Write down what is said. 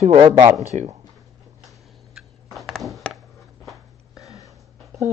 Two or bottom two.